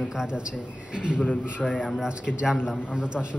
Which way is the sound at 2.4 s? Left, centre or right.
Centre.